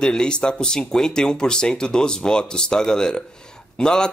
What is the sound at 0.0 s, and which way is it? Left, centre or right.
Speech, centre.